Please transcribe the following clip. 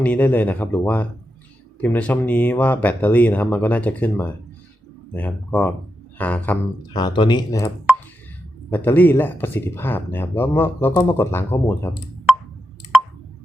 นี้ได้เลยนะครับ หรือว่า พิมพ์ในช่องนี้ว่าแบตเตอรี่นะครับ มันก็น่าจะขึ้นมานะครับ ก็หาตัวนี้นะครับ แบตเตอรี่และประสิทธิภาพนะครับ แล้วเราก็มากดล้างข้อมูลครับ